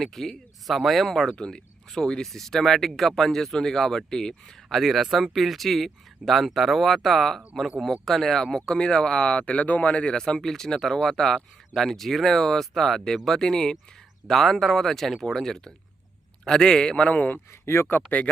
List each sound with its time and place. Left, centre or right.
0.0 s speech: centre
4.7 s speech: centre; by 10.2 s left
10.2 s speech: centre; by 17.4 s left
17.5 s speech: left
17.8 s speech: left